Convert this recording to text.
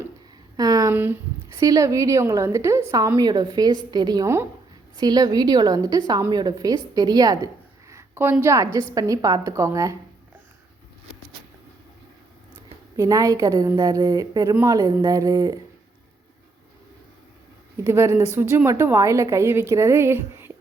சில வீடியோங்களை வந்துட்டு சாமியோட ஃபேஸ் தெரியும், சில வீடியோவில் வந்துட்டு சாமியோட ஃபேஸ் தெரியாது. கொஞ்சம் அட்ஜஸ்ட் பண்ணி பார்த்துக்கோங்க. விநாயகர் இருந்தார், பெருமாள் இருந்தார். இதுவர் இந்த சுஜு மட்டும் வாயில் கை வைக்கிறது.